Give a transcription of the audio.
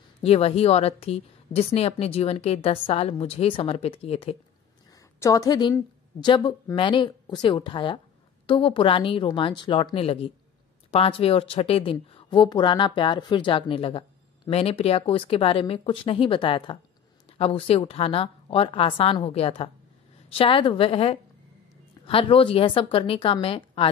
ये वही औरत थी जिसने अपने जीवन के 10 साल मुझे समर्पित किए थे। चौथे दिन जब मैंने उसे उठाया तो वो पुरानी रोमांच लौटने लगी। पांचवें और छठे दिन वो पुराना प्यार फिर जागने लगा। मैंने प्रिया को इसके बारे में कुछ नहीं बताया था। अब उसे उठाना और आसान हो गया था। शायद वह हर रोज यह सब करने का मैं।